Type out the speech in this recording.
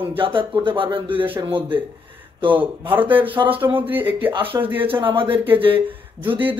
যাতায়াত করতে পারবেন দুই দেশের মধ্যে। তো ভারতের স্বরাষ্ট্রমন্ত্রী একটি আশ্বাস দিয়েছেন আমাদেরকে যে যদি